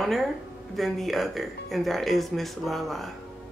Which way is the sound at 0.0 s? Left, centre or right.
Centre.